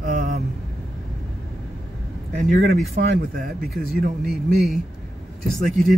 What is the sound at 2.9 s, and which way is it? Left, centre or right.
Speech, right.